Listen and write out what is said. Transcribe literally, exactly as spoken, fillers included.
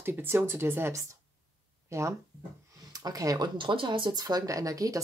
Die Beziehung zu dir selbst. Ja. Okay, unten drunter hast du jetzt folgende Energie. Das